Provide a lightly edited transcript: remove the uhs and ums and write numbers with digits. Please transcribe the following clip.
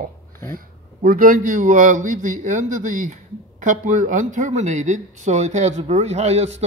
Okay. We're going to leave the end of the coupler unterminated so it has a very high SW.